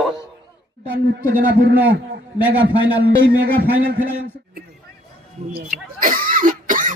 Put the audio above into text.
উত্তেজনাপূর্ণ mega final. এই mega final খেলায়।